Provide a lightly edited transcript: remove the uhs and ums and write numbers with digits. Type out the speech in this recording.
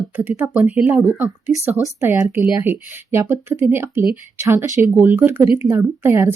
पद्धतीत आपण हे लाडू अगदी सहज तयार केले आहे. या पद्धतीने आपले छान असे गोलगरगरीत लाडू तयार.